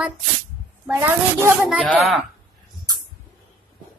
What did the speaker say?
बड़ा वीडियो बना।